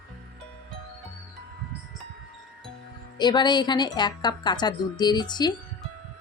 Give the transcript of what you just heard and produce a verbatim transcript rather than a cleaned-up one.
এবারে এখানে এক কাপ কাঁচা দুধ দিয়ে দিচ্ছি।